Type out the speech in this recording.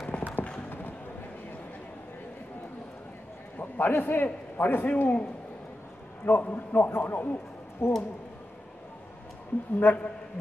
Parece un... No, no, no, no, un.